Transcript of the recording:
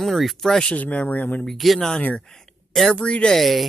I'm going to refresh his memory. I'm going to be getting on here every day.